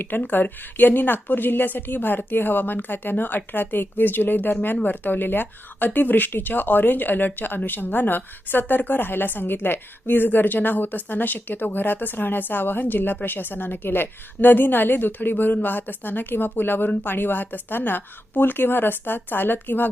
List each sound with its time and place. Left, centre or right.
0.3 s speech: left